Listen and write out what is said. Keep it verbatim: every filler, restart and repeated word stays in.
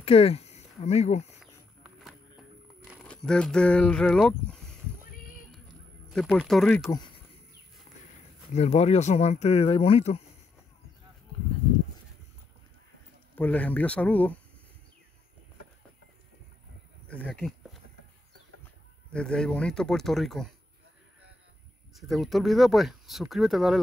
Que, amigo, desde el reloj de Puerto Rico, del barrio Asomante de Aibonito, pues les envío saludos desde aquí, desde Aibonito, Puerto Rico. Si te gustó el video, pues suscríbete, dale like.